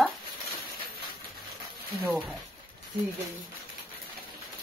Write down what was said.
यो है, ठीक है जी।